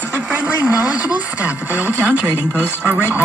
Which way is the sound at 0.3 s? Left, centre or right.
Right.